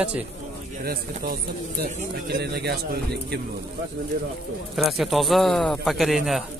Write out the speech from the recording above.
Краска toza, bitta поколение gaz qo'yildi, kim bo'ldi? Краска toza, поколение.